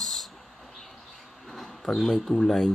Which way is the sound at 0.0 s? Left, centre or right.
Centre.